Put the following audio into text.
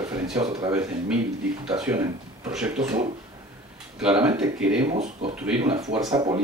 Referenciados a través de 1000 diputaciones en Proyecto Sur, claramente queremos construir una fuerza política.